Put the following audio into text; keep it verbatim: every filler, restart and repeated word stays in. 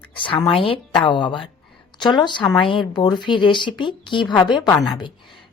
সামাইয়ের তাও আবার। চলো সামাইয়ের বরফি রেসিপি কিভাবে বানাবে।